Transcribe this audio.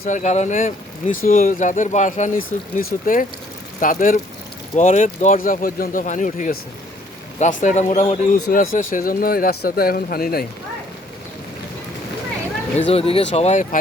কারণে নিচু যাদের বাসা নিচুতে তাদের ঘরের দরজা পর্যন্ত পানি উঠে গেছে। রাস্তাটা মোটামুটি উঁচু আছে, সেজন্য এই রাস্তাতে এখন পানি নাই। এই যে ওইদিকে সবাই।